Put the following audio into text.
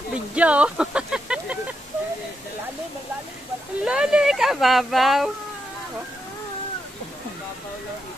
Video. Lali ka, babaw.